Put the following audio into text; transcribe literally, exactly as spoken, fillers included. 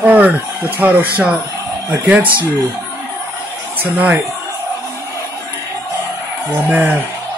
Earn the title shot against you tonight. Well, man.